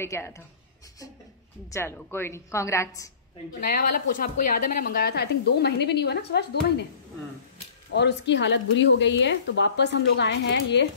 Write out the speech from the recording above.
लेके आया था। चलो कोई नहीं, कांग्रेट्स। नया वाला पोछा आपको याद है मैंने मंगाया था, I think 2 महीने भी नहीं हुआ ना सुभाष, 2 महीने, और उसकी हालत बुरी हो गई है। तो वापस हम लोग आए हैं ये।